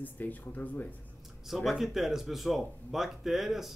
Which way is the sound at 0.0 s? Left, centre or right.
Left.